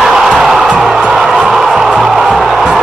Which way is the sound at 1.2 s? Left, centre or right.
Centre.